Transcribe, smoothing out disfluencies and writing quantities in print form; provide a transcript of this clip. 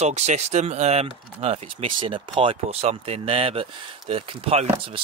SOG system. I don't know if it's missing a pipe or something there, but the components of a